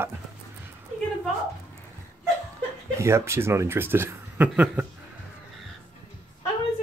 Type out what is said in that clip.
You gonna bop? Yep, she's not interested. I want to